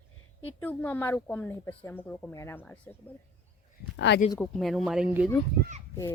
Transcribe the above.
યુટ્યુબમાં મારું કોમ નહીં, પછી અમુક લોકો મેના મારશે, ખબર? આજે જ કોઈક મેનું મારીને ગયું હતું કે.